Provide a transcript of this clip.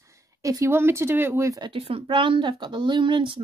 If you want me to do it with a different brand, I've got the Luminance and